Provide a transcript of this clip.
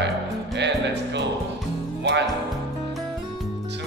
And let's go. 1,